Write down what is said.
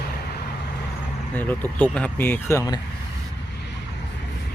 ในรถตุกๆนะครับ มีเครื่องไหมเนี่ย